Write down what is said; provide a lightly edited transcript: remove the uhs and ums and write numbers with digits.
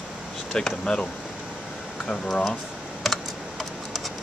Just take the metal cover off.